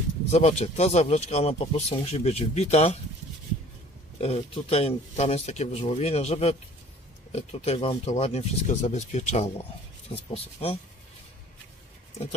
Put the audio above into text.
Zobaczcie, ta zawleczka, ona po prostu musi być wbita. Tutaj, tam jest takie wyżłobienie, żeby tutaj Wam to ładnie wszystko zabezpieczało. W ten sposób. No.